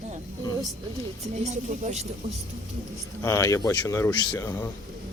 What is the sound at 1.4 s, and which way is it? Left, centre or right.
Speech, right.